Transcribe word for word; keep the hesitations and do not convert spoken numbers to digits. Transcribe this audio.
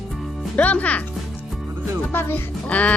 เริ่มค่ะ บาร์บี อ่า